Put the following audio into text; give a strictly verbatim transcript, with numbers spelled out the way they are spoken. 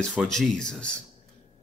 For Jesus.